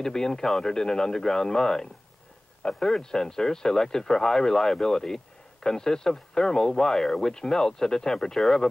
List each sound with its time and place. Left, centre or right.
0.0 s speech: centre